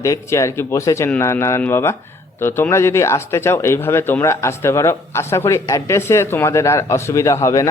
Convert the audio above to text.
দেখছি আর কি, বসেছেন নারায়ণ বাবা। তো তোমরা যদি আসতে চাও এইভাবে তোমরা আসতে পারো। আশা করি অ্যাড্রেসে তোমাদের আর অসুবিধা হবে না।